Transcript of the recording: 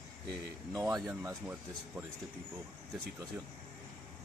No hayan más muertes por este tipo de situación.